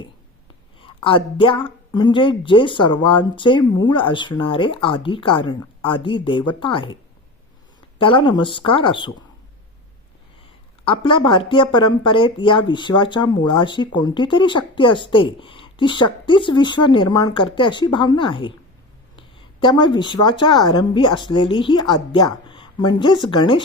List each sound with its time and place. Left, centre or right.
0.8 s speech: centre
7.9 s speech: centre
10.8 s a woman's voice: centre